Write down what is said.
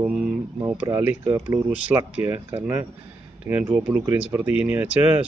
Mau beralih ke peluru slug ya, karena dengan 20 grain seperti ini aja.